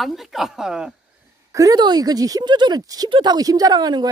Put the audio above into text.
압니까? 그래도 이거지 힘 조절을 힘 좋다고 힘 자랑하는 거야.